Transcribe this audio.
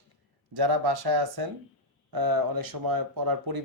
যারা বাসায় আছেন, অনেক সময় পড়ার পরিবেশ।